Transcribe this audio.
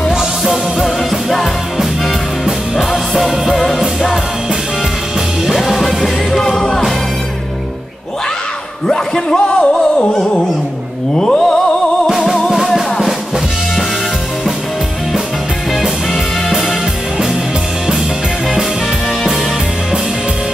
Have some fun tonight. Have some fun tonight. Everything alright. Wow! Rock and roll. Whoa, yeah.